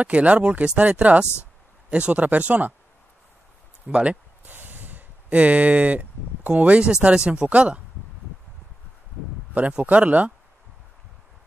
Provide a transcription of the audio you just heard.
Que el árbol que está detrás es otra persona, ¿vale? Como veis, está desenfocada. Para enfocarla,